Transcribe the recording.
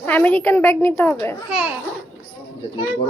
American bag নিতে হবে। হ্যাঁ।